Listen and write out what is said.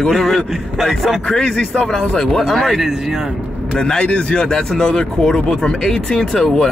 Whatever, like some crazy stuff. And I was like, what? I'm like, The night is young. The night is young. That's another quotable. From 18 to what?